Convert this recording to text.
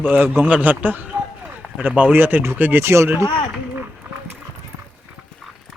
গঙ্গার ধারটা, একটা বাউরিয়াতে ঢুকে গেছি অলরেডি।